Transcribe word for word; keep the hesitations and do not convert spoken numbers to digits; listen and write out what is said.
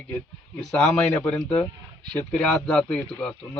की सहा महिन्यापर्यंत शेतकरी आज जातो येतो का असतो.